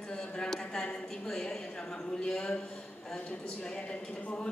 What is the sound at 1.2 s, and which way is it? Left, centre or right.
A woman's voice, centre.